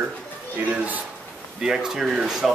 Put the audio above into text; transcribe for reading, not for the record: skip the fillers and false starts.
It is the exterior is self.